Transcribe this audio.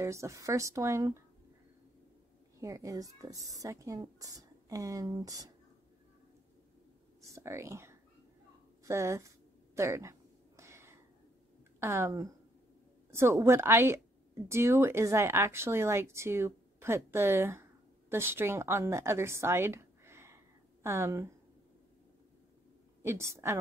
There's the first one. Here is the second, and sorry, the third. So what I do is I actually like to put the string on the other side. I don't